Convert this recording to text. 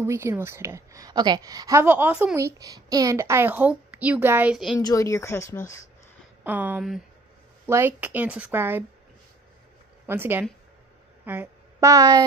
Weekend was today. Okay, have an awesome week, and I hope you guys enjoyed your Christmas. Like and subscribe once again. Alright, bye.